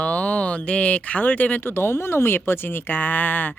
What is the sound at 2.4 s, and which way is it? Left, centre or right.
Speech, left.